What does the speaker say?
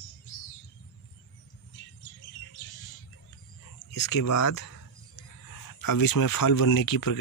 इसके बाद अब इसमें फल बनने की प्रक्रिया।